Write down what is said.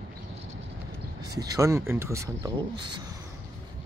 Sieht schon interessant aus.